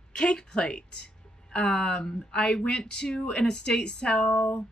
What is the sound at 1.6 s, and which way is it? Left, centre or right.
Speech, left.